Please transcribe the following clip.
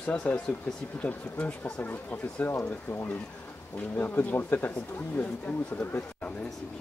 Ça se précipite un petit peu, je pense à votre professeur, parce qu'on le met un peu devant le fait accompli, du coup, ça va pas être Ernest, et puis.